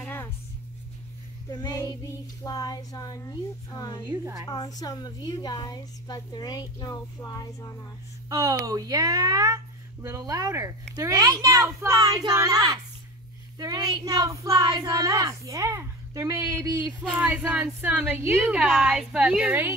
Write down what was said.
On us. There may be flies on you guys. On some of you guys, but there ain't no flies on us. Oh, yeah? Little louder. There ain't no flies on us. There ain't no flies on us. Yeah. There may be flies on some of you guys, but there ain't